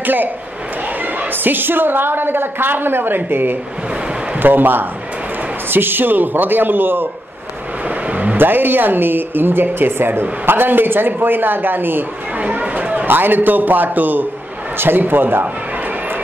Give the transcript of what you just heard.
అట్లే శిష్యులు రావడానికి గల కారణం ఎవరంటే తోమా. శిష్యులు హృదయంలో ధైర్యాన్ని ఇంజెక్ట్ చేశాడు. పదండి, చనిపోయినా కానీ ఆయనతో పాటు చనిపోదాం.